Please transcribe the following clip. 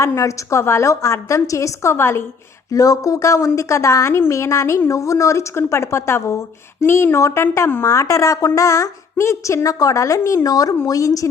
నడుచుకోవాలో అర్థం చేసుకోవాలి. లోకుగా ఉంది కదా అని మీనాని నువ్వు నోరించుకుని పడిపోతావు. నీ నోటంట మాట రాకుండా నీ చిన్న కోడలు నీ నోరు మూయించింది.